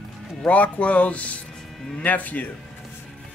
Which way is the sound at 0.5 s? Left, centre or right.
Left.